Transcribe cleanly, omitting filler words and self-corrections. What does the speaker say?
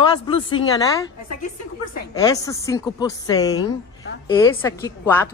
As blusinhas, né? Essa aqui 5 por 100. Essa 5 por 100. Esse aqui 4.